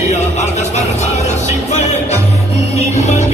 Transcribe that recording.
Al despertar sin fe, ni.